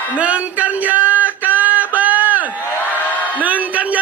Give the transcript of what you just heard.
1 กันยากาเบอร์1กันยา